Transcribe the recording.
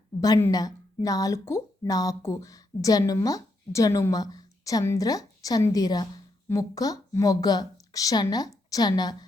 ಬಣ್ಣ, ನಾಲ್ಕು ನಾಕು, ಜನುಮ ಜನುಮ, ಚಂದ್ರ ಚಂದಿರ, ಮುಖ ಮೊಗ, ಕ್ಷಣ ಛಣ.